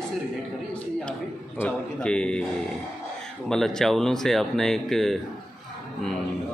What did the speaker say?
से रिलेट करें, इसलिए यहाँ पे चावल के ओके, मतलब चावलों से अपना एक।